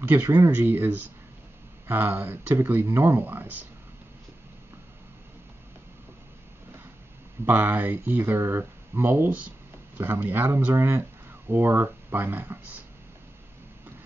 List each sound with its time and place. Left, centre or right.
0.5 s speech: right
7.4 s speech: right